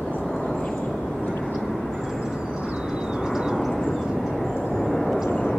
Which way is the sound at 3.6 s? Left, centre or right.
Centre.